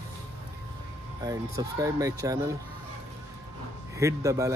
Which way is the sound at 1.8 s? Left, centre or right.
Centre.